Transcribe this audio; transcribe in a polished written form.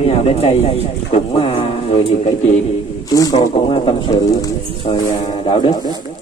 Nhau đến đây cũng người thì kể chuyện, chú cô cũng tâm sự, rồi đạo đức.